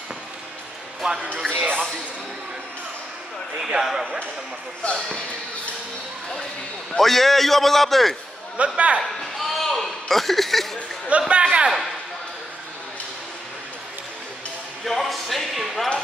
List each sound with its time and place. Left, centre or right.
1.7 s speech: left
3.6 s speech: centre
4.9 s speech: left
7.0 s a man's voice: centre
8.5 s a man's voice: right
9.4 s a sound: centre
11.1 s a man's voice: right
14.9 s a man's voice: centre